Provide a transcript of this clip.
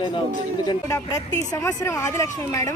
కూడా ప్రతి సంవత్సరం ఆదిలక్ష్మి మేడం.